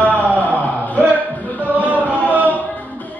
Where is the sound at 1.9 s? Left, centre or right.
Right.